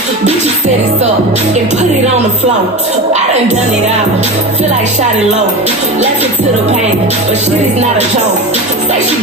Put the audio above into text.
Bitches set it up and put it on the floor. I done done it all. Feel like shot it low. Laughing to the pain, but shit is not a joke. Say she.